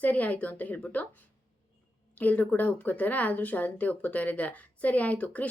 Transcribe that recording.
ಸರಿ ಆಯಿತು ಅಂತ ಹೇಳ್ಬಿಟ್ಟು ಎಲ್ಲರೂ ಕೂಡ ಒಪ್ಕೋತಾರೆ. ಆದರೂ ಶಾಂತಿ ಒಪ್ಕೋತಾ ಇರೋದಿಲ್ಲ. ಸರಿ ಆಯಿತು, ಕ್ರಿಶ್.